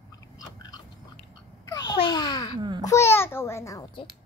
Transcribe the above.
코야. 코야가 왜 나오지?